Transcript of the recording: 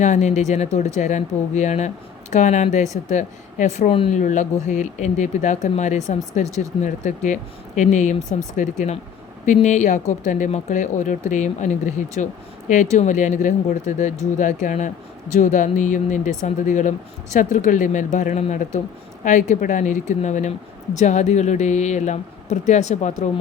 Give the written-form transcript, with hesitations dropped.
ഞാൻ എന്റെ ജനത്തോട് ചേരാൻ പോവുകയാണ്. കാനാൻ ദേശത്ത് എഫ്രോണിലുള്ള ഗുഹയിൽ എന്റെ പിതാക്കന്മാരെ സംസ്കരിച്ചിരുന്നിടത്തേക്ക് എന്നെയും സംസ്കരിക്കണം. പിന്നെ യാക്കോബ് തന്റെ മക്കളെ ഓരോരുത്തരെയും അനുഗ്രഹിച്ചു. ഏറ്റവും വലിയ അനുഗ്രഹം കൊടുത്തത് ജൂദായ്ക്കാണ്. ജൂദ, നീയും നിന്റെ സന്തതികളും ശത്രുക്കളുടെ മേൽ ഭരണം നടത്തും. അയക്കപ്പെടാനിരിക്കുന്നവനും ജാതികളുടെയെല്ലാം പ്രത്യാശപാത്രവുമായ.